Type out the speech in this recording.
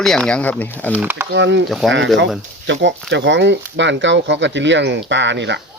เลี้ยงหยังครับนี่ อัน แต่ก่อน เจ้าของเดิมเพิ่น เจ้าของบ้านเก่าเขาก็จะเลี้ยงปลานี่แหละ